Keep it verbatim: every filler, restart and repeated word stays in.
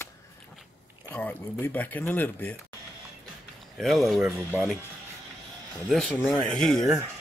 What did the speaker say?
All right, we'll be back in a little bit. Hello, everybody. Well, this one right here.